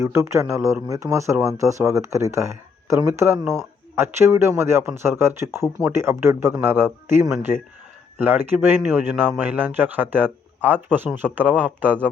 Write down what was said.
YouTube चॅनलवर मी तुम्हा सर्वांचं स्वागत करीत आहे. तर मित्रांनो, आजच्या व्हिडिओमध्ये आपण सरकारची खूप मोठी अपडेट बघणार आहोत, ती म्हणजे लाडकी बहीण योजना महिलांच्या खात्यात आजपासून 17वा हप्ता जमा.